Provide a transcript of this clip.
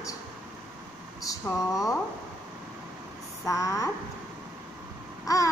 6, 7,